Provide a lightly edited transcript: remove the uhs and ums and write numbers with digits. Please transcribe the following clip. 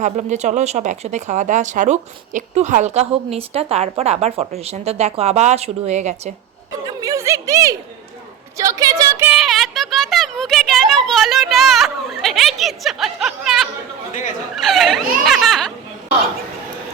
ভাবলাম যে চলো সব একসাথে খাওয়া দাওয়া সারুক, একটু হালকা হোক নিচটা, তারপর আবার ফটো সেশন। তো দেখো আবার শুরু হয়ে গেছে। মিউজিক দি চোখে চোখে এত কথা মুখে কেন বলো না, এ কি চলো না।